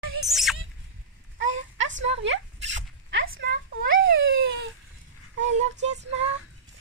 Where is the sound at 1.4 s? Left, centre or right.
Right.